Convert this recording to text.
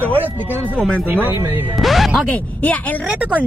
Te voy a explicar en este momento, ¿no? Dime, dime, dime. Ok, mira, el reto